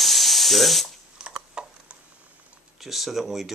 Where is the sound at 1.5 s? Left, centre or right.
Right.